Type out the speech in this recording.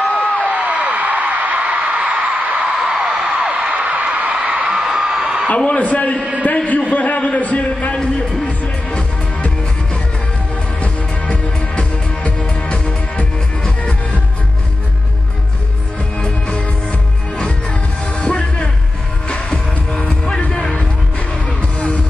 I want to say thank you for having us here tonight. We appreciate it. Bring it down. Bring it down.